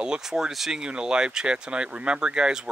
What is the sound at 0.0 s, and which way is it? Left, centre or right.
Speech, centre.